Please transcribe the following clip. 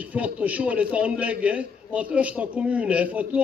Flott å sjå dette anlegget, og at Ørsta kommune har fått lov.